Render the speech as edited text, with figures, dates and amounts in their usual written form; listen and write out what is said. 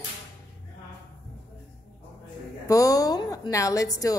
Boom. Now let's do